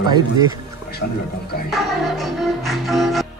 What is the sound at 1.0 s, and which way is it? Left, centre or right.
Speech, left.